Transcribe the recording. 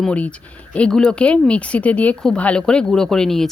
মরিচ, এগুলোকে মিক্সিতে দিয়ে খুব ভালো করে গুঁড়ো করে নিয়েছি।